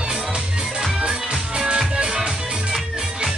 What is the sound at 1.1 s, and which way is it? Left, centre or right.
Music, right.